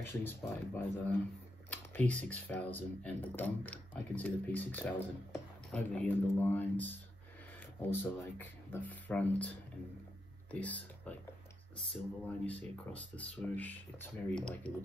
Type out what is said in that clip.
Actually inspired by the P6000 and the Dunk. I can see the P6000 over here in the lines, also like the front and this like silver line you see across the swoosh. It's very like, it looks